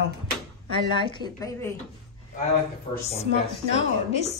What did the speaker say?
I like it, baby. I like the first one Small. Best so far. No, This.